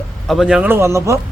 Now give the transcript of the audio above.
അപ്പോൾ ഞങ്ങൾ വന്നപ്പോൾ